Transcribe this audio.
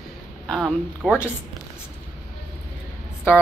Gorgeous star.